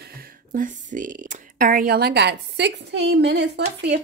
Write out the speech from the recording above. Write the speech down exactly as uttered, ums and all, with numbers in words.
Let's see. All right, y'all, I got sixteen minutes. Let's see if